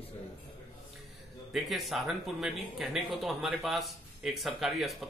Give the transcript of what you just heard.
देखिए, सहारनपुर में भी कहने को तो हमारे पास एक सरकारी अस्पताल।